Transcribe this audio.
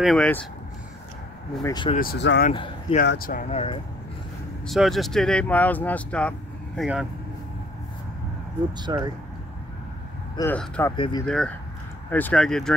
Anyways, let me make sure this is on. Yeah, it's on. All right. So I just did 8 miles nonstop. Hang on. Oops, sorry. Ugh, top heavy there. I just gotta get a drink.